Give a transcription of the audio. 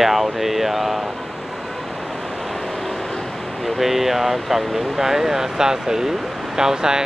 Giàu thì nhiều khi cần những cái xa xỉ cao sang.